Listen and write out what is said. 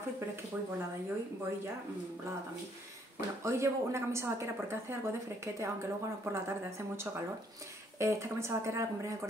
Pero es que voy volada y hoy voy ya volada también. Bueno, hoy llevo una camisa vaquera porque hace algo de fresquete, aunque luego por la tarde hace mucho calor. Esta camisa vaquera la compré en el Corte.